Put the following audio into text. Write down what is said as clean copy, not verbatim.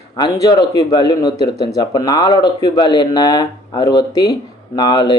அஞ்சோட cube value 125. அப்போ நாலோட cube value என்ன? 64.